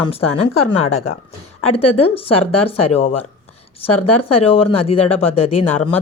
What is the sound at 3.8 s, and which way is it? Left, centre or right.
Speech, left.